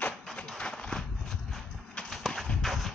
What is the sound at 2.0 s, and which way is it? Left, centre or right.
Horse, centre.